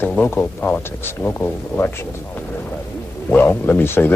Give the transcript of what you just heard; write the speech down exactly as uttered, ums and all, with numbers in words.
Local politics, local elections? Well, let me say this.